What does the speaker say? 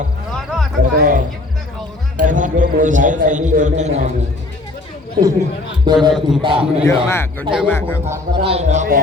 แล้วก็ ถ้าท่านยกมือใช้ไฟนี่โดนแน่นอน โดนติดตาม เยอะมากคนเยอะมากครับ ก็ได้นะ